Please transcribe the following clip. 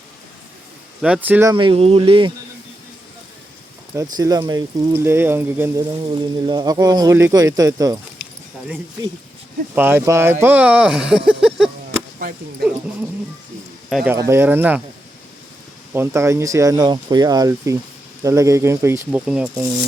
Lahat sila may huli. Lahat sila may huli. Ang gaganda ng huli nila. Ako ang huli ko, ito. Talent fee. Bye, bye, pa! Parking dalawang kotse. Ay, kakabayaran na. Kontakin niyo si ano, Kuya Alfie. Lalagay ko yung Facebook niya kung